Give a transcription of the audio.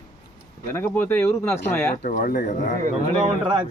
వినకపోతే ఎవరికి నష్టమయ్యా? వాళ్ళే కదా.